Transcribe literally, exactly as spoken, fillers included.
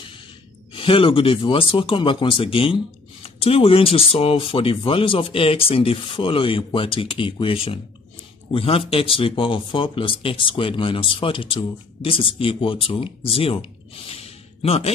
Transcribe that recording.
Hello, good day viewers, welcome back once again. Today we're going to solve for the values of x in the following quadratic equation. We have x to the power of four plus x squared minus forty-two. This is equal to zero. Now